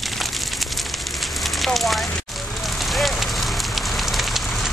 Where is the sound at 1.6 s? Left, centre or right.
Centre.